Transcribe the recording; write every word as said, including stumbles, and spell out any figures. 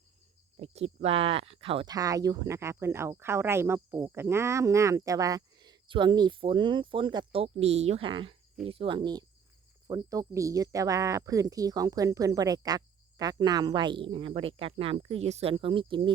แต่คิดว่าเขาทาอยู่นะคะ เพิ่นเอาข้าวไร่มาปลูกก็งามงามแต่ว่าช่วงนี้ฝนฝนก็ตกดีอยู่ค่ะอยู่ช่วงนี้ ฝนตกดีอยู่แต่ว่าพื้นที่ของเพิ่นเพิ่นบ่ได้กักกักน้ำไว้นะคะบ่ได้กักน้ำคืออยู่สวนของมีกินมี